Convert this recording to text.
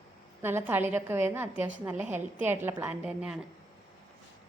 നല്ല തളിരൊക്കെ വരുന്ന അത്യാവശ്യം നല്ല ഹെൽത്തി ആയിട്ടുള്ള പ്ലാന്റ് തന്നെയാണ്.